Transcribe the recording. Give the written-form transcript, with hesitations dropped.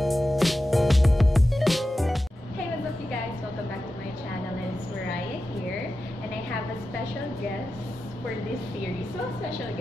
Hey, what's up you guys? Welcome back to my channel, and it's Mariah here, and I have a special guest for this series. So, special